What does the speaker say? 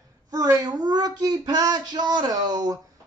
For a rookie patch auto,